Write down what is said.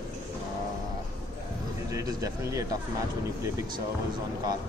It is definitely a tough match when you play big servers on carpet.